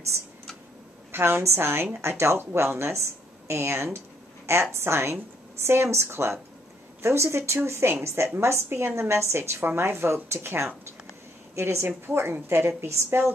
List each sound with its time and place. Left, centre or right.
1.1 s a woman's voice: right
11.5 s a woman's voice: right